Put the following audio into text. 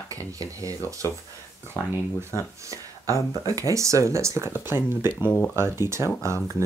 And you can hear lots of clanging with that. But okay, so let's look at the plane in a bit more detail. I'm going